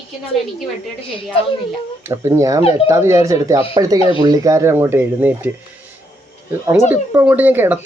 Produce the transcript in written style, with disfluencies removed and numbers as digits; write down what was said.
എനിക്ക് വെട്ടിയിട്ട് ശരിയാവുന്നില്ല. അപ്പം ഞാൻ വെട്ടാന്ന് വിചാരിച്ചെടുത്ത് അപ്പോഴത്തേക്കിനെ പുള്ളിക്കാരൻ അങ്ങോട്ട് എഴുന്നേറ്റ് അങ്ങോട്ട് ഇപ്പം അങ്ങോട്ട് ഞാൻ.